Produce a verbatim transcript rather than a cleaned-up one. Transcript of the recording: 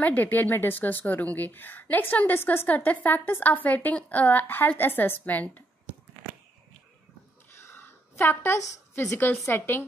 मैं डिटेल में डिस्कस करूंगी। नेक्स्ट हम डिस्कस करते हैं factors affecting health assessment. Factors: physical setting.